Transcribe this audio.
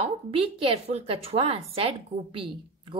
Be careful, Kachua, said Gopi.